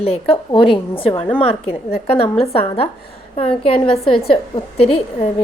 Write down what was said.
1 ഇഞ്ചുമാണ് mark ചെയ്യുന്നത്. ഇതൊക്കെ നമ്മൾ സാധാ ക്യാൻവാസ് വെച്ച് ഒത്തിരി.